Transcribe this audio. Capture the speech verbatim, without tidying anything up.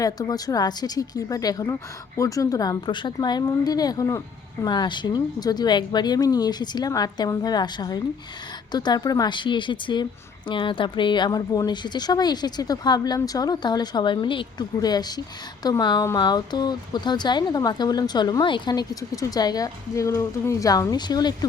এত বছর আছে ঠিকই, বাট এখনও পর্যন্ত রামপ্রসাদ মায়ের মন্দিরে এখনও মা আসেনি। যদিও একবারই আমি নিয়ে এসেছিলাম, আর তেমনভাবে আসা হয়নি। তো তারপরে মাসি এসেছে, তারপরে আমার বোন এসেছে, সবাই এসেছে। তো ভাবলাম চলো তাহলে সবাই মিলে একটু ঘুরে আসি। তো মা মাও তো কোথাও যায় না, তো মাকে বললাম চলো মা, এখানে কিছু কিছু জায়গা যেগুলো তুমি যাওনি সেগুলো একটু।